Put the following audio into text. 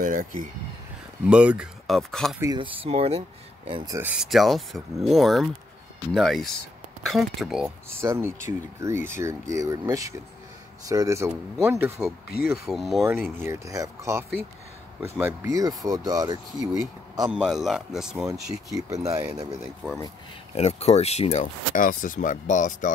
Anarchy mug of coffee this morning, and it's a stealth, warm, nice, comfortable 72 degrees here in Gaylord, Michigan. So it is a wonderful, beautiful morning here to have coffee with my beautiful daughter, Kiwi, on my lap this morning. She's keeping an eye on everything for me. And of course, you know, Alice is my boss dog.